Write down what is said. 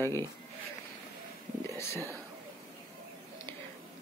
Lagi.